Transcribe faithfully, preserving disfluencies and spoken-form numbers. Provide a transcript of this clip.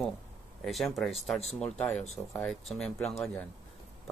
Eh syempre, start small tayo. So kahit sumemplang ka dyan,